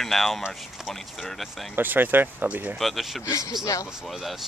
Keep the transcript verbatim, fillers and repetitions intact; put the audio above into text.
Now, March twenty-third, I think. March twenty-third? I'll be here. But there should be some stuff No. before that.